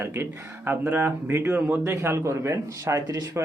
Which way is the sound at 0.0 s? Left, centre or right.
Right.